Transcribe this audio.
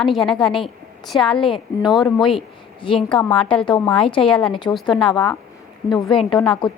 అని అనగానే, చాలే నోర్ముయ్, ఇంకా మాటలతో మాయ చేయాలని చూస్తున్నావా? నువ్వేంటో నాకు.